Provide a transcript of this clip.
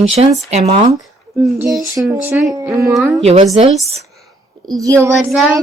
Distinctions among Distinction among yourselves. Yourself.